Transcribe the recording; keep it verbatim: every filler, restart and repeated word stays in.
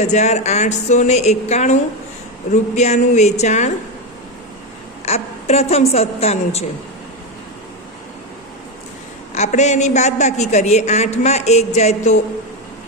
હજાર આઠસો ને એકાણું રૂપિયાનું વેચાણ આ પ્રથમ સપ્તાહનું છે. આપણે એની બાદબાકી કરીએ. આઠમાં એક જાય તો.